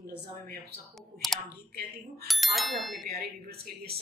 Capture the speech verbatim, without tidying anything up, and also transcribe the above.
लज़्ज़ा में मैं आप सबको खुश आमदीद कहती हूँ। आज मैं अपने प्यारे व्यूअर्स के लिए।